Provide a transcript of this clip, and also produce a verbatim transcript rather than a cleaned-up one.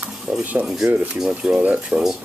Probably something good if you went through all that trouble.